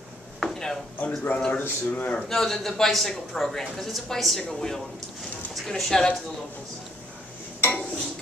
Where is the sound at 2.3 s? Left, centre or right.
Centre.